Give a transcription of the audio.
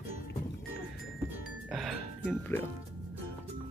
Ah, yun pre.